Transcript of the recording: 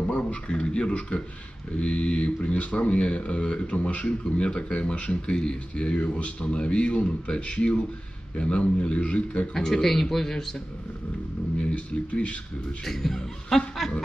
Бабушка или дедушка, и принесла мне эту машинку. У меня такая машинка есть. Я ее восстановил, наточил, и она у меня лежит как... А что ты ей не пользуешься? У меня есть электрическая, зачем мне надо?